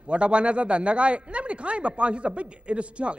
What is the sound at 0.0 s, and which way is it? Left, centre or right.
A man's voice, right.